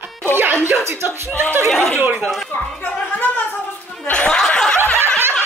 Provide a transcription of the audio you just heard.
이 안경 진짜 충격적인 비주얼이다. 저 안경을 하나만 사고 싶은데.